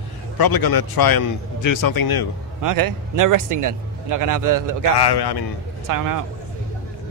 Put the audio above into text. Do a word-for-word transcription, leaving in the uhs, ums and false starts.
Probably gonna try and do something new. Okay, no resting then. You're not gonna have a little gap? I, I mean, Time out.